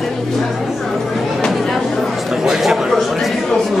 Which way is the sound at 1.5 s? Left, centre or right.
Centre.